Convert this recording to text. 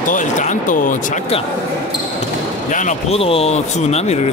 Todo el tanto, Chaca. Ya no pudo Tsunami.